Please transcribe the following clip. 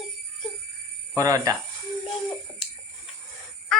Parotta.